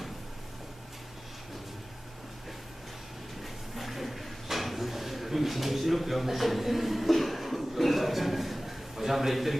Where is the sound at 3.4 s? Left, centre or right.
Centre.